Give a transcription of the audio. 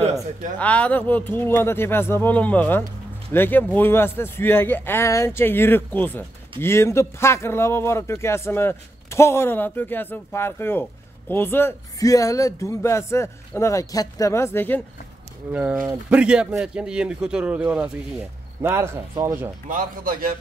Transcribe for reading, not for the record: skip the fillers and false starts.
Aka. Aniq bu tug'ilganda tepasida bo'linmagan, lekin bo'yvasida suyagi ancha yirik qo'zi. Yemni paqirlab olib borib to'kasimi, tog'oralab to'kasimi, farqi yo'q. Qo'zi suyakli, dumbasi unaqa katta emas, lekin bir gap bilan aytganda yemni ko'taraveradigan onasiga kelgan. Narxi, Solijon. Narxida gap.